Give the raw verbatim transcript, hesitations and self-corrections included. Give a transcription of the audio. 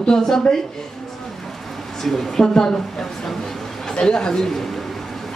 دكتورة صبري، اتفضلوا. يا حبيبي.